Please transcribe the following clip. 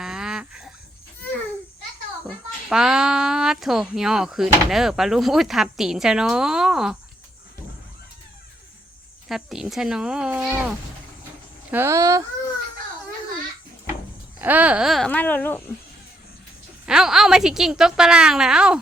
ป๊าดโถ ย่อขึ้นเด้อป้าลุง อุ้ย ทับตีนซะเนาะ ทับตีนซะเนาะ เออ เออ เออ มาโลดลูก เอ้า เอ้า มันสิกิ้งตกตารางนะ เอ้า